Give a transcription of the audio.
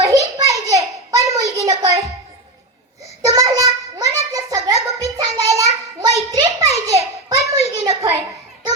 बहीण पाहिजे पण मुलगी नकोय. तुम्हाला मनातलं सगळं गुपित सांगायला मैत्रीण पाहिजे पण मुलगी नकोय.